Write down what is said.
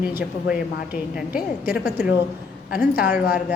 నేను చెప్పబోయే మాట ఏంటంటే, తిరుపతిలో అనంతాళ్వార్.